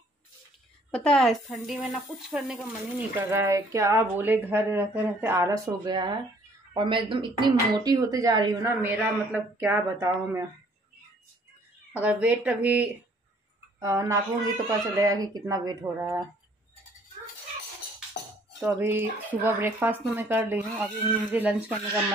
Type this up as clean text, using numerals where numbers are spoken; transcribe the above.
पता है इस ठंडी में ना कुछ करने का मन ही नहीं कर रहा है, क्या बोले, घर रहते रहते आलस हो गया है। और मैं एकदम इतनी मोटी होते जा रही हूँ ना, मेरा मतलब क्या बताऊँ मैं। अगर वेट अभी नापूंगी तो पता चलेगा कि कितना वेट हो रहा है। तो अभी सुबह ब्रेकफास्ट तो मैं कर ली हूँ, अभी मुझे लंच करने का मन।